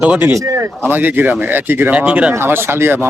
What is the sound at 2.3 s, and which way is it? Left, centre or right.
Speech, right.